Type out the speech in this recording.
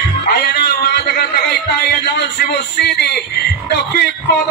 Ayan na mga taga-Tagaytay, Adlaon, Cebu City, the fifth.